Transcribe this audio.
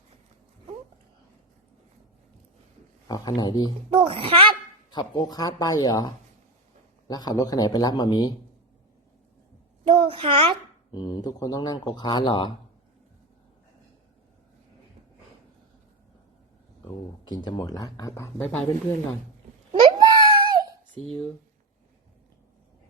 เอาคันไหนดี ดูครับ ขับโกคาร์ทไปเหรอ แล้วขับรถคันไหนไปรับมามี ดูครับ ทุกคนต้องนั่งโกคาร์ทเหรอ โอ้กินจะหมดละอ่ะไป bye bye เพื่อนๆก่อน บ๊ายบาย See you.